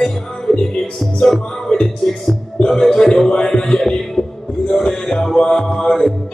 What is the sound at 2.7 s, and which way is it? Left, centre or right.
Music, centre.